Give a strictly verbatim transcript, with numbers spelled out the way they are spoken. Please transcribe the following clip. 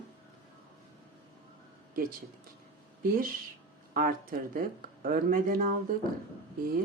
Geçirdik. Bir arttırdık, örmeden aldık. Bir.